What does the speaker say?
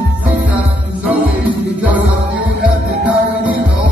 Because of you, help me carry the load.